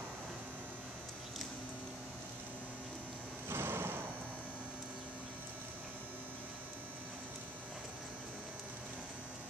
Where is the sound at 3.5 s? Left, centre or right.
Right.